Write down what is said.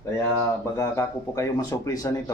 Kaya baga kako po kayo masurpresa nito.